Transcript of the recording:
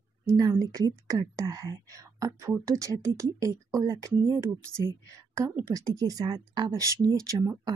नवीनीकृत करता है और फोटो क्षति की एक उल्लेखनीय रूप से कम उपस्थिति के साथ अविश्वसनीय चमक।